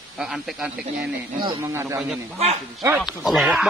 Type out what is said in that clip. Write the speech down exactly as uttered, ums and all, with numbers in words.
Eh, antek-anteknya ini untuk mengadang ini. Allah.